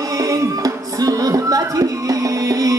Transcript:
Suhbati.